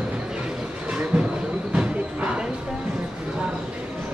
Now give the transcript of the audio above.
70.